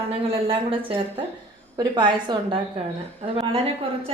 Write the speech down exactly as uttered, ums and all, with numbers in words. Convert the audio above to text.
സാധനങ്ങളെല്ലാം കൂടെ ചേർത്ത് ഒരു പായസം ഉണ്ടാക്കുകയാണ്. അത് വളരെ കുറച്ച്.